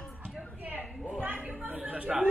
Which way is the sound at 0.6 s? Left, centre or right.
Right.